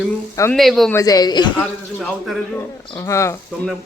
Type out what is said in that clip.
અમને બહુ મજા આવી. આ રીતે તમે આવતા રહેજો. હા. તમને.